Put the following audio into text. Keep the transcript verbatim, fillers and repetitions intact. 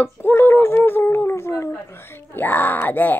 야, 네.